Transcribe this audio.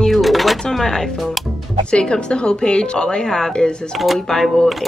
You what's on my iPhone. So you come to the homepage, all I have is this Holy Bible.